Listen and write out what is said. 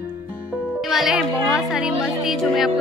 वाले हैं बहुत सारी मस्ती जो मैं आपको।